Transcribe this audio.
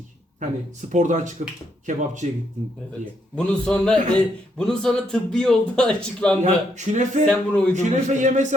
Hani spordan çıkıp kebapçıya gittin diye. Bunun sonra tıbbi olduğu açıklandı. Ya künefe Sen bunu uydurmuştun. Künefe yemesen.